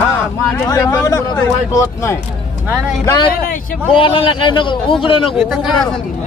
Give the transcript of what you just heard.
माझ्या कोणाचं वाईट होत नाही. नाही, बोलायला काय नको, उघडं नको, उघडं नको.